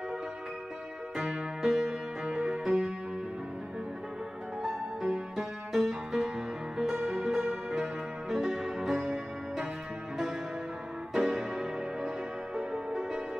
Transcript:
(no speech)